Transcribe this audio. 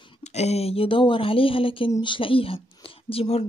يدور عليها لكن مش لاقيها. دي برضو.